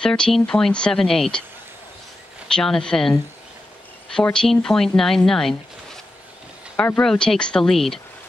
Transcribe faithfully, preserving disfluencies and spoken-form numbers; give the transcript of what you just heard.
thirteen point seven eight. Jonathan, fourteen point nine nine. Arbro takes the lead.